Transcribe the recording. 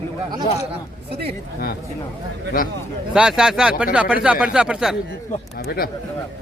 Sir sir sir పడి sir, పడి sir, పడి సార్, పడి సార్. పెట్టు.